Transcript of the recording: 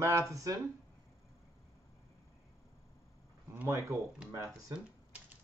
Matheson. Michael Matheson.